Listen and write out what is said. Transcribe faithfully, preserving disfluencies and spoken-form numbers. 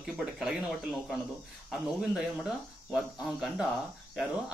ಕಿಬ್ಬೊಟ್ಟೆ ಕೆಳಗಿನ ಹೊಟ್ಟೆಲಿ ನೋವು ಕಾಣೋದು. ಆ ನೋವಿಂದ ಏನ್ ಮಾಡ, ಆ ಗಂಡ ಯಾರು.